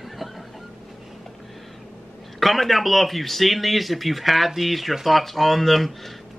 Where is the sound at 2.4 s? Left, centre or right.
Centre.